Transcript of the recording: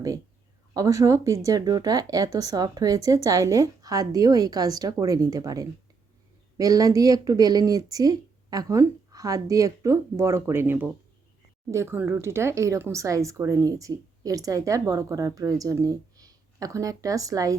অবশ্য পিৎজার ডোটা এত সফট হয়েছে, চাইলে হাত দিয়েও এই কাজটা করে নিতে পারেন। বেলনা দিয়ে একটু বেলে নিচ্ছি, এখন হাত দিয়ে একটু বড় করে নেব। দেখুন রুটিটা এইরকম সাইজ করে নিয়েছি, এর চাইতে আর বড় করার প্রয়োজন নেই। এখন একটা স্লাইস।